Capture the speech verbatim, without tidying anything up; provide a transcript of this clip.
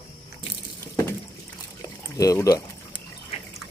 Ya udah.